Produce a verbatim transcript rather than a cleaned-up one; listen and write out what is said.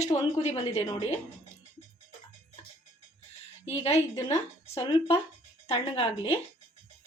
ಒಂದು ಕುದಿ ಬಂದಿದೆ ನೋಡಿ. ಈಗ ಇದನ್ನು ಸ್ವಲ್ಪ ತಣ್ಣಗಾಗಲಿ.